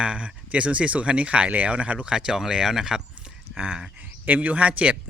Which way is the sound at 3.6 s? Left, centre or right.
Right.